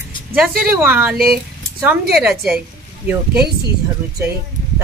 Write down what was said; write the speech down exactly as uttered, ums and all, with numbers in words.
जसरी उहाँले सम्झेर चाहिँ यो केही चिजहरू चाहिँ।